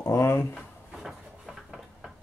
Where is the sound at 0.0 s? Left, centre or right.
Left.